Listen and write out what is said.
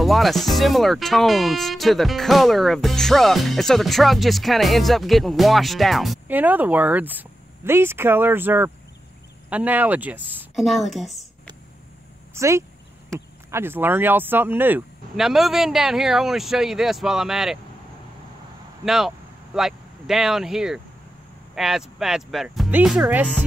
A lot of similar tones to the color of the truck, and so the truck just kind of ends up getting washed out. In other words, these colors are analogous. Analogous. See? I just learned y'all something new. Now move in down here, I want to show you this while I'm at it. No, like down here. That's better. These are